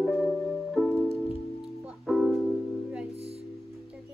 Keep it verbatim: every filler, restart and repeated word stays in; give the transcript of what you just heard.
What? Rice.